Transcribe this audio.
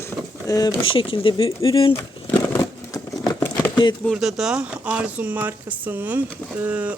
Bu şekilde bir ürün. Evet, burada da Arzum markasının